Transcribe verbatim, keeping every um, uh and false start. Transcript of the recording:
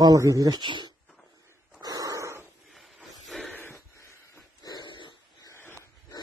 Balıq edirik.